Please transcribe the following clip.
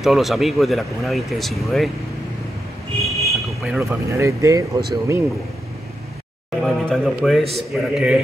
Todos los amigos de la Comuna 20 de Siloé, acompañan a los familiares de José Domingo. Estamos invitando pues para que